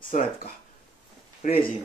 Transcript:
ストライプか。クレイジー。